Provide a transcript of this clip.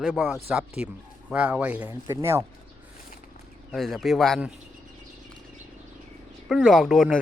เลยบ่สับถิ่มว่าเอาไว้ให้มันเป็นแนว เลยจะไปหว่าน มันดอกโดน